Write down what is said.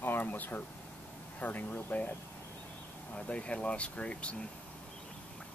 Arm was hurting real bad. They had a lot of scrapes and